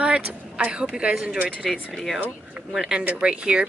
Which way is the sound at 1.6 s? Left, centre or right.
Centre.